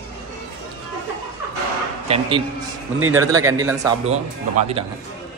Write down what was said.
Canteen முந்தி இந்த இடத்துல கேன்டீன்ல வந்து சாப்பிடுவோம், இப்போ மாற்றிட்டாங்க.